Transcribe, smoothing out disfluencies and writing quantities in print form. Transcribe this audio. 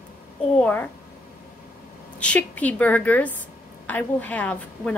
or chickpea burgers I will have when